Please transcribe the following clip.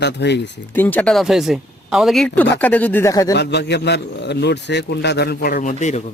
দাঁত হয়ে গেছে। 3-4টা দাঁত হয়েছে। আমাদেরকে একটু ধাক্কা দিয়ে যদি দেখাই দেন। বাদ বাকি আপনার নড়ছে কোনটা ধরেন পড়ার মধ্যে এরকম।